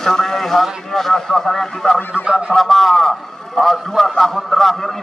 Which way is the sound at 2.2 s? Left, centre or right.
Right.